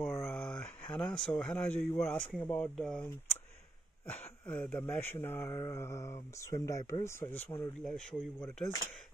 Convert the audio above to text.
For Hannah. So Hannah, you were asking about the mesh in our swim diapers. So I just want to show you what it is.